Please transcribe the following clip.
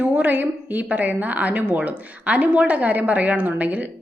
നൂറയും ഈ പറയുന്ന അനുമോളും. അനുമോളുടെ കാര്യം പറയുകയാണെന്നുണ്ടെങ്കിൽ